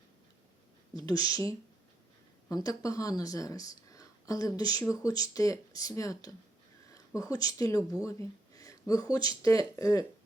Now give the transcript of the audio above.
В душі вам так погано зараз, але в душі ви хочете свято, ви хочете любові, ви хочете.